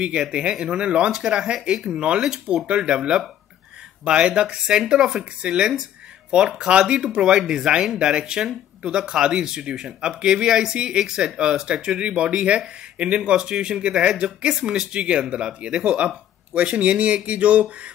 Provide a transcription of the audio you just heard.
कहते हैं। इन्होंने लॉन्च करा है एक knowledge portal developed by the Centre of Excellence for Khadi to provide design direction to the Khadi institution. अब KVIC एक स्टैट्यूटरी बॉडी है इंडियन कॉन्स्टिट्यूशन के तहत, जो किस मिनिस्ट्री के अंदर आती है। देखो अब क्वेश्चन ये नहीं है कि जो